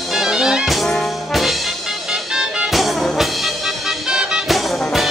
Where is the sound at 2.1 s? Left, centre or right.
Centre.